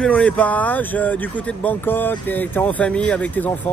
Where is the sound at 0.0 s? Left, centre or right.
Centre.